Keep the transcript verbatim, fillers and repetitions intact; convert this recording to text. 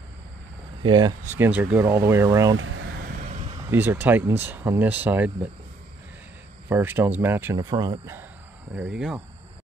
Yeah, skins are good all the way around. These are Titans on this side, but Firestone's matching the front. There you go.